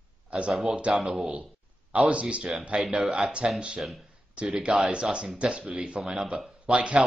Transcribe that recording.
as I walked down the hall. I was used to it and paid no attention to the guys asking desperately for my number. Like hell.